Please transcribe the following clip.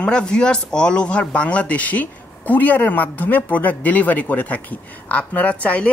আমরা viewers all over Bangladeshi কুরিয়ারের মাধ্যমে প্রোডাক্ট ডেলিভারি করে থাকি। আপনারা চাইলে